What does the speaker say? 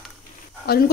और इनको।